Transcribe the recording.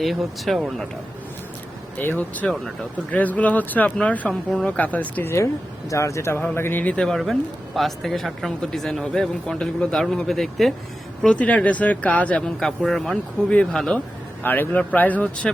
এই হচ্ছে ওড়নাটা, এই হচ্ছে ওড়নাটা। তো ড্রেসগুলো হচ্ছে আপনার সম্পূর্ণ কাঁথা স্টিচের, যার যেটা ভালো লাগে নিয়ে নিতে পারবেন। 5 থেকে 7টার মতো ডিজাইন হবে এবং কন্টেন্টগুলো দারুণ হবে দেখতে। প্রতিটা ড্রেসের কাজ এবং কাপড়ের মান খুবই ভালো। আর এগুলোর প্রাইস হচ্ছে